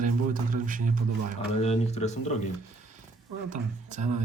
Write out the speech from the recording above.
Rainbowy to akurat mi się nie podobają. Ale niektóre są drogie. No tam cena.